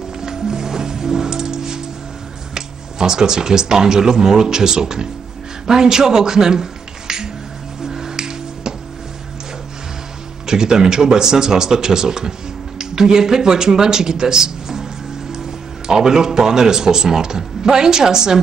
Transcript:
Հասկացի, քեզ տանջելով մորդ չես օգնի։ Բա ինչով օգնեմ։ Չգիտեմ ինչով, բայց սենց հաստատ չես օգնի։ Դու երբեք ոչ մի բան չգիտես։ Ավելորդ բաներ ես խոսում արդեն։ Բա ինչ ասեմ։